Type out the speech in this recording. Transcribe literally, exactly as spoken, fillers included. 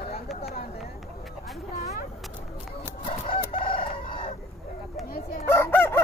ఎంత?